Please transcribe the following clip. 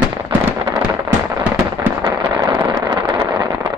(no speech)